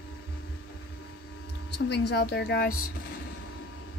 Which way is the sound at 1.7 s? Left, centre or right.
Left.